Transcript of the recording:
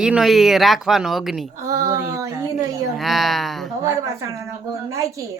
ઈનો ઈ રાખવાનો અગ્નિ. હા, ઈનો ઈ. હા. હવાર વાસણનો ગોળ નાખી.